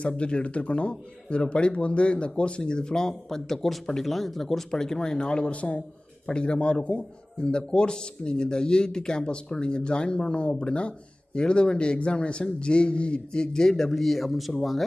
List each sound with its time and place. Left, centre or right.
0.2 s a man's voice: left
5.5 s a man's voice: left; by 14.8 s centre